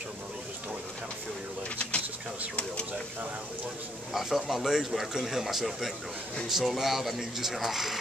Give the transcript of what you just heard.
Ceremony, you just don't even kind of feel your legs. It's just kind of surreal. Was that kind of how it was? I felt my legs, but I couldn't hear myself think, though. It was so loud. I mean, you just hear, ah.